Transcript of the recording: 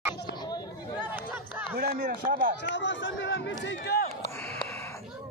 Good Amira, शाबाश। शाबाश अमीरा, missing.